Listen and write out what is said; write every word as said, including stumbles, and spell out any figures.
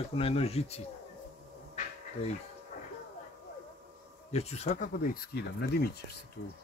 Na jednoj žici da ih, jer ću svakako da ih skidam, nadimit ćeš se tu.